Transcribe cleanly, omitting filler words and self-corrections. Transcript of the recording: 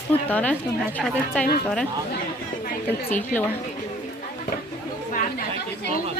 Ub, tod na, tus hnav tsho txaij txaij tod na, tus txiv hluas.